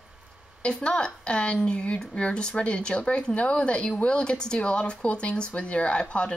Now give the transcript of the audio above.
If not, and you're just ready to jailbreak, know that you will get to do a lot of cool things with your iPod.